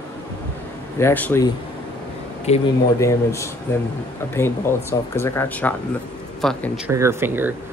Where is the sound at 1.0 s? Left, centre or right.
Centre.